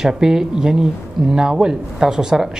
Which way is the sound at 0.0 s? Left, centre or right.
Centre.